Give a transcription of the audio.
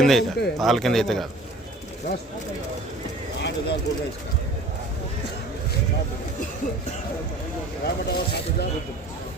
కింద అయితే తాళ్ళ కింద అయితే కాదు. 8,000 बोल रहे हैं इसका। 7,000।